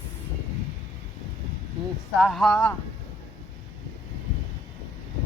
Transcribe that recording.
सहा.